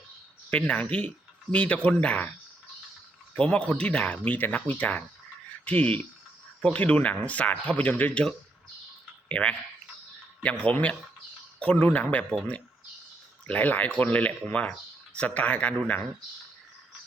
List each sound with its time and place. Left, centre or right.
0.5 s speech: centre
3.3 s speech: centre
9.3 s speech: centre
13.5 s speech: centre